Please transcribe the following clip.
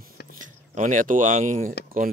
Amo ni ato ang.